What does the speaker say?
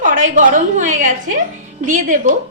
কড়াই গরম হয়ে গেছে, দিয়ে দেব।